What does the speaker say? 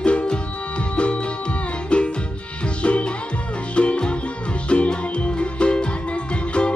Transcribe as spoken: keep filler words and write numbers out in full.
Selalu, selalu, selalu panas dan.